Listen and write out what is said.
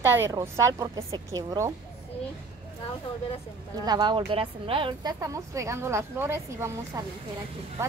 De rosal porque se quebró. Sí, la vamos a volver a sembrar. Y la va a volver a sembrar. Ahorita estamos regando las flores y vamos a limpiar aquí el patio.